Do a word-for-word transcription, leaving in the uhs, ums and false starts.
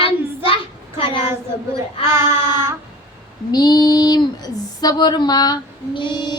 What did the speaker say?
হামজা খারা জবর আ। মিম জবর মা। মিম।